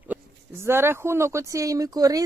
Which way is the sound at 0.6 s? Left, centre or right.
Right.